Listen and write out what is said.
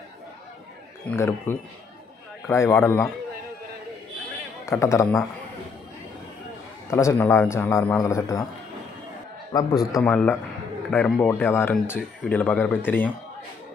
கருப்பு கிடாய் வாடல் தான், கட்டத்தரம் தான். தலை செட்டு நல்லா இருந்துச்சு, நல்லா அருமையான தலை செட்டு தான். வளர்ப்பு சுத்தமாக இல்லை, கிடாய் ரொம்ப ஓட்டையாக தான் இருந்துச்சு. வீடியோவில் பார்க்குறப்ப தெரியும்.